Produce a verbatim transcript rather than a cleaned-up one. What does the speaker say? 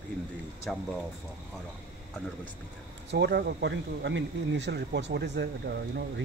In the chamber of uh, our Honorable Speaker. So what are, according to, I mean, initial reports, what is the, uh, you know,